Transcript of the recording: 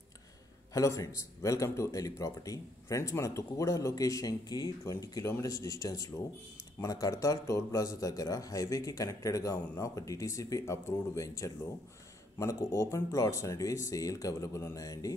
Hello friends, welcome to Eli property. Friends, మన తుక్కుగూడ లొకేషన్కి 20 kilometres డిస్టెన్స్లో మన కడ్తాల్ టోల్ ప్లాజా దగ్గర హైవేకి కనెక్టెడ్గా ఉన్న ఒక డిటీసీపీ అప్రూవ్డ్ వెంచర్లో మనకు ఓపెన్ ప్లాట్స్ అనేటివి సేల్కి అవైలబుల్ ఉన్నాయండి.